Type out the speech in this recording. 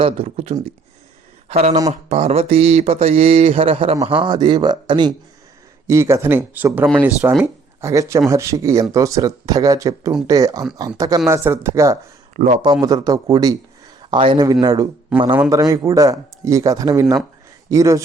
దొరుకుతుంది. హర నమః పార్వతీపతయే హర హర మహాదేవ అని ఈ కథని సుబ్రహ్మణ్య స్వామి అగస్త్య మహర్షికి ఎంతో శ్రద్ధగా చెప్తూ ఉంటే అంతకన్నా శ్రద్ధగా లోపాముద్రతో కూడి ఆయన విన్నాడు. మనమందరమే కూడా ఈ కథను విన్నాం. ఈరోజు.